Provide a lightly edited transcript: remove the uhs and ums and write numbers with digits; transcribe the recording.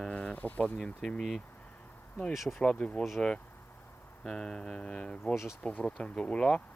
Opadniętymi. No i szuflady włożę z powrotem do ula.